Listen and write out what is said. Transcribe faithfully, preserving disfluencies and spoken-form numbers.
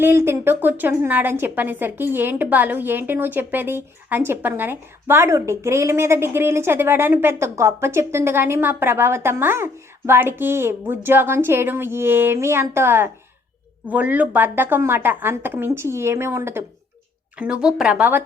తింటూ కూర్చుంటున్నాడు అని చెప్పనేసరికి, ఏంటి బాలు ఏంటి నువ్వు చెప్పేది అని చెప్పాను. కానీ వాడు డిగ్రీల మీద డిగ్రీలు చదివాడని పెద్ద గొప్ప చెప్తుంది. కానీ మా ప్రభావతమ్మ వాడికి ఉద్యోగం చేయడం ఏమీ అంత ఒళ్ళు బద్ధకం మాట, అంతకు మించి ఏమీ ఉండదు. నువ్వు ప్రభావతి.